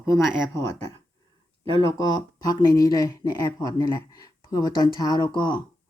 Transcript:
เพื่อมา airport อะ แล้วเราก็พักในนี้เลยใน airport นี่แหละ เพื่อว่าตอนเช้าเราก็